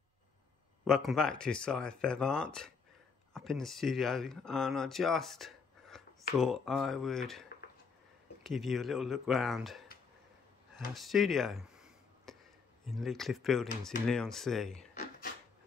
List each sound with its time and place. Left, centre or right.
0.8 s speech: centre
8.5 s speech: centre
11.0 s a sound: centre
12.8 s speech: centre